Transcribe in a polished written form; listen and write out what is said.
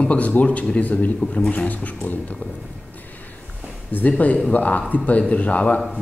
Ampak zgolj, če gre za veliko premoženjsko škodo in tako dalje. Zdaj pa je v akti pa je država.